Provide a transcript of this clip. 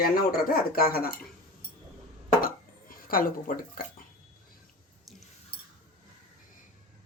எண்ணெய் விட்றது அதுக்காக தான். கல்லுப்பு போட்டுக்க.